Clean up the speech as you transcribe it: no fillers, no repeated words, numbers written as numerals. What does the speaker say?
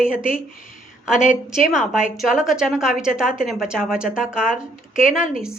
હતી અને જેમાં બાઇક ચાલક અચાનક આવી જતા તેને બચાવવા જતા કાર કેનાલની.